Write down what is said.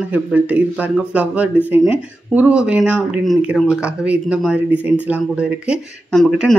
Hip belt. இது பாருங்கள், flower design. உருவ வேணாம் அப்படின்னு நினைக்கிறவங்களுக்காகவே இந்த மாதிரி டிசைன்ஸ்லாம் கூட இருக்குது நம்மக்கிட்ட.